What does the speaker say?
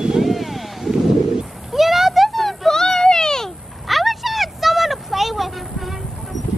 You know, this is boring. I wish I had someone to play with.